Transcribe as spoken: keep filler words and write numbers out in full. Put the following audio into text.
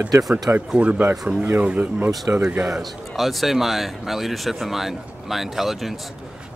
A different type quarterback from, you know, the most other guys? I would say my, my leadership and my, my intelligence.